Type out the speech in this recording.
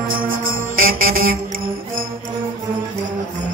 (no speech)